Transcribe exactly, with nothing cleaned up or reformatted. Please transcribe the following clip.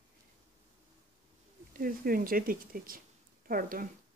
Düzgünce diktik. Pardon.